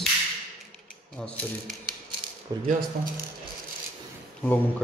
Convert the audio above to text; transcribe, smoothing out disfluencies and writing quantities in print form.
A sărit pârghia asta. Luăm încă.